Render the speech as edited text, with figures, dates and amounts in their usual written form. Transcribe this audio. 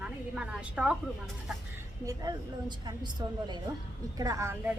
ఇది మన stock room అనమాట. మిర్రర్లోంచి కనిపిస్తుందో లేదో, ఇక్కడ ఆల్రెడీ.